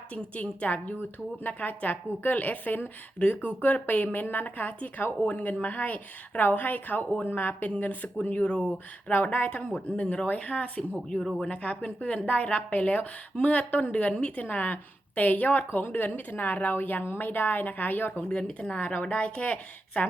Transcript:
จริงๆ จาก YouTube นะคะ จาก Google AdSense หรือ Google Payment นั้นนะคะ ที่เขาโอนเงินมาให้ เราให้เขาโอนมาเป็นเงินสกุลยูโร เราได้ทั้งหมด 156 ยูโรนะคะ เพื่อนๆ ได้รับไปแล้วเมื่อต้นเดือนมิถุนาแต่ยอดของเดือนมิถุนาเรายังไม่ได้นะคะ ยอดของเดือนมิถุนาเราได้แค่